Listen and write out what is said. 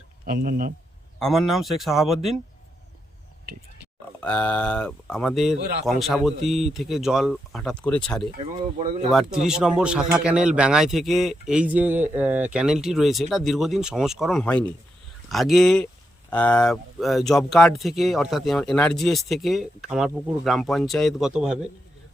আপনার নাম? আমার নাম শেখ শাহাবুদ্দিন। ঠিক আছে। আমাদের কংসাবতী থেকে জল হঠাৎ করে ছাড়ে। এবার 30 নম্বর শাখা ক্যানেল ব্যাঙাই থেকে এই যে ক্যানেলটি রয়েছে, এটা দীর্ঘদিন সংস্করণ হয়নি। আগে জব কার্ড থেকে অর্থাৎ এনআরজিএস থেকে কামারপুকুর গ্রাম পঞ্চায়েতগতভাবে।